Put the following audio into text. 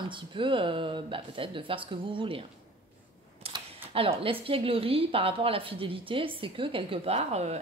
Un petit peu, peut-être de faire ce que vous voulez. Alors, l'espièglerie par rapport à la fidélité, c'est que quelque part,